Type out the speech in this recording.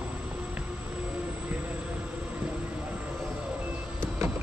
(no speech)